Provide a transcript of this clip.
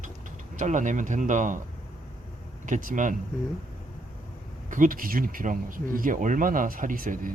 톡톡톡 잘라내면 된다겠지만 그것도 기준이 필요한 거죠. 이게 얼마나 살이 있어야.